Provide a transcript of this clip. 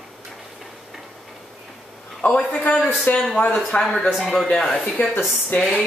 Oh, I think I understand why the timer doesn't go down. I think you have to stay